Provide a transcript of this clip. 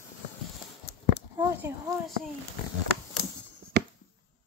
Horsey, horsey.